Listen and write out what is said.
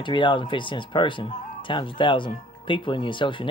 $3.50 person times 1,000 people in your social